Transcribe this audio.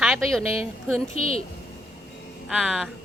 ช้ประโยชน์ในพื้นที่